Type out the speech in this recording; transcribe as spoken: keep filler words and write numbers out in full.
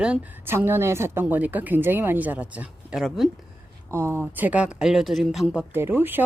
작년에 샀던 거니까 굉장히 많이 자랐죠. 여러분, 어, 제가 알려드린 방법대로.